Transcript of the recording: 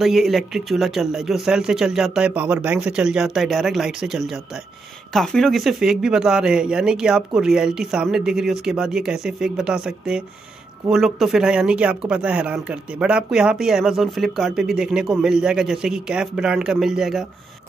ये इलेक्ट्रिक चूल्हा चल रहा है जो सेल से चल जाता है, पावर बैंक से चल जाता है, डायरेक्ट लाइट से चल जाता है। काफ़ी लोग इसे फेक भी बता रहे हैं, यानी कि आपको रियलिटी सामने दिख रही है, उसके बाद ये कैसे फेक बता सकते हैं वो लोग, तो फिर यानी कि आपको पता है हैरान करते हैं। बट आपको यहाँ पे अमेज़न फ्लिपकार्ट पे भी देखने को मिल जाएगा, जैसे कि कैफ ब्रांड का मिल जाएगा।